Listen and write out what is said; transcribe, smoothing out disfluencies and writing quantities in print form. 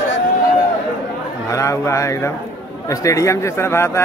भरा हुआ है एकदम स्टेडियम जिस तरह भरा।